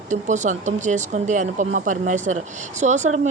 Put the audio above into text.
గుర్తింపు సొంతం చేసుకుంది అనుపమ పరమేశ్వర్. సోషల్.